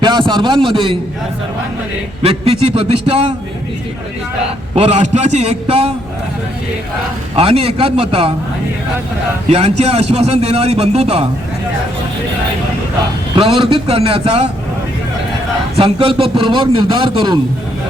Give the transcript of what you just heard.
त्या सर्वांमध्ये व्यक्तीची प्रतिष्ठा व राष्ट्राची एकता आणि एकात्मता यांचे आश्वासन देणारी बंधुता प्रवर्धित करण्याचा संकल्पपूर्वक निर्धार करून.